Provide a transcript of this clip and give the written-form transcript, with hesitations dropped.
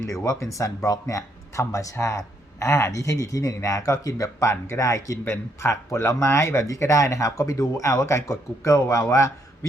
หรือว่าเป็น sunblock เนี่ยธรรมชาตินี่เทคนิคที่1นะก็กินแบบปั่นก็ได้กินเป็นผักผลไม้แบบนี้ก็ได้นะครับ ก็ไปดูเอาว่าการกด Google ว่าวิ